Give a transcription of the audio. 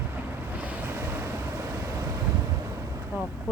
ขอบคุณ